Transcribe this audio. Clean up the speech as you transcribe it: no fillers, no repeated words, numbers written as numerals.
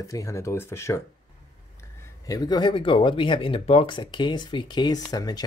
$300 for sure. Here we go, here we go. What we have in the box, a case, free case, some